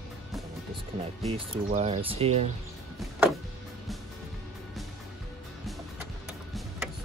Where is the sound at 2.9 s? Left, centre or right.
Centre.